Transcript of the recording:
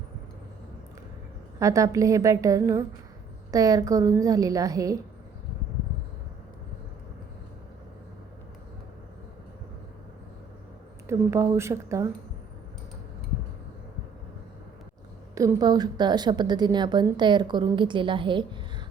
आता आपले हे बॅटर तयार करून झालेलं आहे. तुम्ही पाहू शकता अशा पद्धतीने आपण तयार करून घेतलेलं आहे.